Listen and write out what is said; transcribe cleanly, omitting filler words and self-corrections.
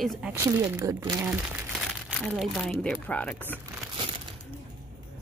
Is actually a good brand. I like buying their products.